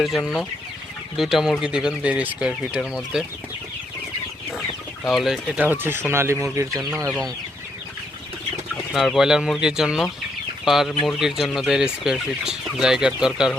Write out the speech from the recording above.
জন্য দুইটা মুরগি দিবেন 1.5 স্কোয়ার ফিটের মধ্যে। তাহলে এটা হচ্ছে সোনালী মুরগির জন্য, এবং আপনার ব্রয়লার মুরগির জন্য পার মুরগির জন্য 1.5 স্কোয়ার ফিট জায়গার দরকার।